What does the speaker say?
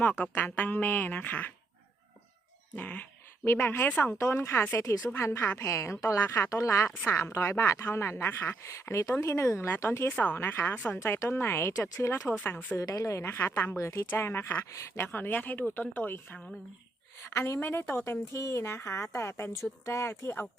เหมาะกับการตั้งแม่นะคะ นะมีแบ่งให้2ต้นค่ะเศรษฐีสุพรรณผ่าแผงต้นราคาต้นละ300 บาทเท่านั้นนะคะ อันนี้ต้นที่1และต้นที่2นะคะ สนใจต้นไหนจดชื่อและโทรสั่งซื้อได้เลยนะคะ ตามเบอร์ที่แจ้งนะคะ เดี๋ยวขออนุญาตให้ดูต้นโตอีกครั้งหนึ่ง อันนี้ไม่ได้โตเต็มที่นะคะ แต่เป็นชุดแรกที่เอา